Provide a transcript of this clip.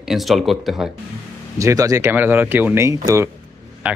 Install করতে হয়। যেহেতু আজকে ক্যামেরা ধরার কেউ নেই, তো।